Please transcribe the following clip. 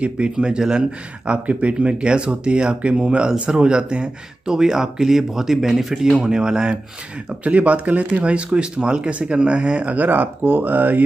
पेट में जलन, आपके पेट में गैस होती है, आपके मुंह में अल्सर हो जाते हैं, तो भी आपके लिए बहुत ही बेनिफिट ये होने वाला है। अब चलिए बात कर लेते हैं भाई इसको इस्तेमाल कैसे करना है। अगर आपको ये